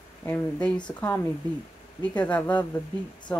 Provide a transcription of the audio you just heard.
And they used to call me Beat because I love the beat so